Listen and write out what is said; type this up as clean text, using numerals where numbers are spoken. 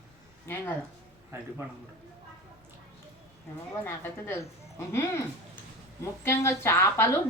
ఏం కదా. అరటిపండు కూడా. ఏమో నాకైతే తెలుసు. ముఖ్యంగా చేపలు.